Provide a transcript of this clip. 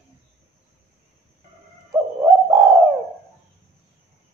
(no speech)